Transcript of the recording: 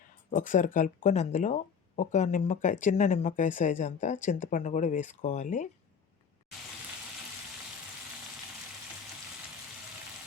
ఒకసారి కలుపుకొని అందులో ఒక నిమ్మకాయ, చిన్న నిమ్మకాయ సైజ్ అంతా చింతపండు కూడా వేసుకోవాలి.